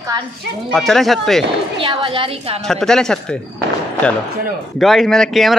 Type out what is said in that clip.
अब चलें छत पे? क्या आवाज आ रही कानों छत पे चलें, छत पे चलो। गाइस मैंने कैमरा।